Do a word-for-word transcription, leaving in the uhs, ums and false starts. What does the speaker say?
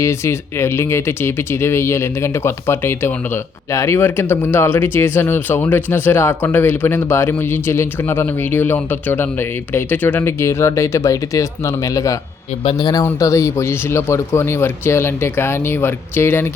చేసి వెల్డింగ్ అయితే చేపించి ఇదే వెయ్యాలి, ఎందుకంటే కొత్త పార్ట్ అయితే ఉండదు. లారీ వర్క్ ఇంతకు ముందు ఆల్రెడీ చేశాను. సౌండ్ వచ్చినా సరే ఆగకుండా వెళ్ళిపోయినందుకు భారీ మూల్యం చెల్లించుకున్నారన్న వీడియోలో ఉంటుంది చూడండి. ఇప్పుడైతే చూడండి, గేర్ రాడ్ అయితే బయట తీస్తున్నాను మెల్లగా. ఇబ్బందిగానే ఉంటుంది ఈ పొజిషన్లో పడుకొని వర్క్ చేయాలంటే, కానీ వర్క్ చేయడానికి.